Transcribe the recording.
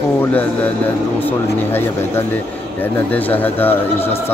الوصول للنهاية بعدا، لأن déjà هذا إنجاز.